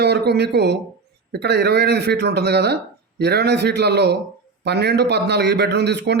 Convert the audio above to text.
వరకు మీకు ఇక్కడ 28 ఫీట్లు ఉంటుంది కదా. 28 ఫీట్లలో 12, 14 ఈ బెడ్రూమ్ తీసుకోండి.